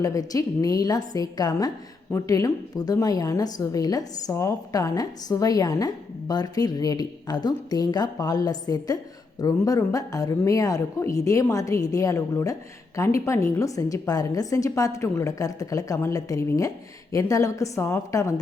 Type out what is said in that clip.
வச்சு நெய்லாம் சேர்க்காம முற்றிலும் புதுமையான சுவையில் சாஃப்டான சுவையான பர்ஃபி ரெடி. அதுவும் தேங்காய் பாலில் சேர்த்து ரொம்ப ரொம்ப அருமையாக இருக்கும். இதே மாதிரி இதே அளவுகளோட கண்டிப்பாக நீங்களும் செஞ்சு பாருங்கள். செஞ்சு பார்த்துட்டு உங்களோட கருத்துக்களை கமெண்டில் தெரிவிங்க. எந்த அளவுக்கு சாஃப்டாக வந்து.